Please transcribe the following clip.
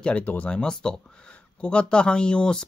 きありがとうございますと。小型汎用ス